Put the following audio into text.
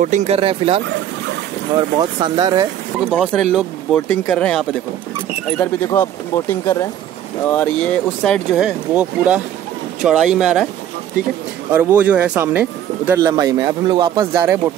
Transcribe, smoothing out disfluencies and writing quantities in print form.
Boating कर रहे हैं फिलहाल और बहुत शानदार है, क्योंकि बहुत सारे लोग बोटिंग कर रहे हैं यहाँ पे। देखो इधर भी देखो आप बोटिंग कर रहे हैं। और ये उस साइड जो है वो पूरा चौड़ाई में आ रहा है, ठीक है, और वो जो है सामने उधर लंबाई में। अब हम लोग वापस जा रहे हैं।